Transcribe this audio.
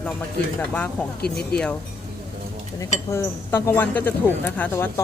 เรามากินแบบว่าของกินนิดเดียว ตอนนี้ก็เพิ่ม ตอนกลางวันก็จะถูกนะคะ แต่ว่าตอน